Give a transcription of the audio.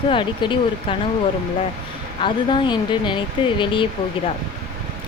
அடிக்கடி ஒரு கனவு வரும்ல, அதுதான் என்று நினைத்து வெளியே போகிறாள்.